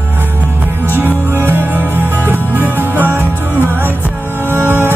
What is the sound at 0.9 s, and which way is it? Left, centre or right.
Music, right.